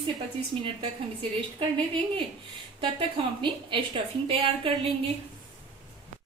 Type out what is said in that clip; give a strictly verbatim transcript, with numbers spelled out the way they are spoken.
से पच्चीस मिनट तक हम इसे रेस्ट करने देंगे। तब तक हम अपनी स्टफिंग तैयार कर लेंगे।